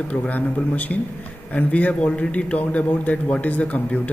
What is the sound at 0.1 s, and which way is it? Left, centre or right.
A man's voice, left.